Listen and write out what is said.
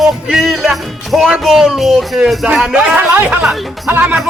কোকিলা সর্বলোকে জানে। ওই হালা, ওই হালা, হালা আমার।